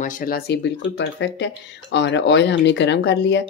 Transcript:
माशाल्लाह से बिल्कुल परफेक्ट है। और ऑयल हमने गर्म कर लिया।